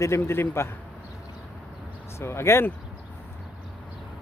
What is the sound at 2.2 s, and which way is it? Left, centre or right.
Speech, left.